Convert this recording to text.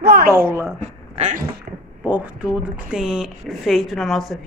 A bola. Por tudo que tem feito na nossa vida.